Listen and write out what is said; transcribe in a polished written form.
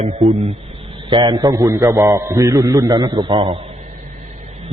นหุ่น แกนของหุ่นกระบอกมีรุ่นรุ่นเท่านั้นก็พอ